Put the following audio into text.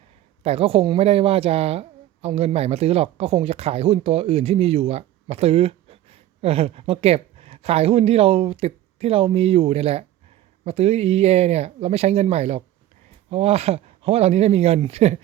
แต่ก็คงไม่ได้ว่าจะเอาเงินใหม่มาซื้อหรอก ก็คงจะขายหุ้นตัวอื่นที่มีอยู่อะมาซื้อ มาเก็บขายหุ้นที่เราติดที่เรามีอยู่เนี่ยแหละ มาซื้อ EA เนี่ย เราไม่ใช้เงินใหม่หรอก เพราะว่าตอนนี้ไม่มีเงิน